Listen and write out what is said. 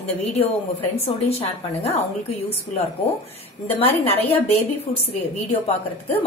இந்த வீடியோ உங்க ஃப்ரெண்ட்ஸோடையும் ஷேர் பண்ணுங்க, அவங்களுக்கும் யூஸ்ஃபுல்லா இருக்கும். இந்த மாதிரி நிறைய baby foods video பாக்குறதுக்கு.